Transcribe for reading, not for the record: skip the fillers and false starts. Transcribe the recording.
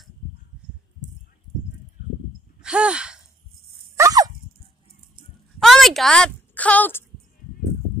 Oh my God, cold.